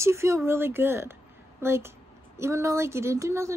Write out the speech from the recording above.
You feel really good. Like, even though like you didn't do nothing.